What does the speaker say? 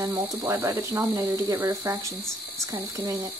Then multiply by the denominator to get rid of fractions. It's kind of convenient.